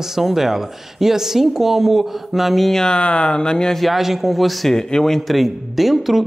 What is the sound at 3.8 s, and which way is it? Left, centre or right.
Speech, centre.